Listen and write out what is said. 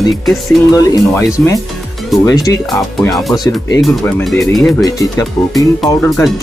के single invoice में। तो वेस्टीज आपको यहाँ पर सिर्फ 1 रुपए में दे रही है वेस्टीज का प्रोटीन पाउडर का।